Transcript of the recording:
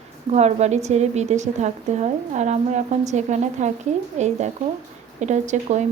ঘর বাড়ি ছেড়ে বিদেশে থাকতে হয়। আর আমরা এখন সেখানে থাকি। এই দেখো, এটা হচ্ছে কই।